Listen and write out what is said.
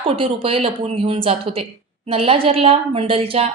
कोटी रुपये लपवून घेऊन जात होते. नल्लाजर्ला मंडलच्या.